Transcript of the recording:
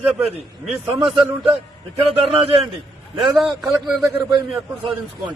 చెప్పేది, మీ సమస్యలు ఉంటే ఇక్కడ ధర్నా చేయండి, లేదా కలెక్టర్ దగ్గర పోయి మీ హక్కులు సాధించుకోండి.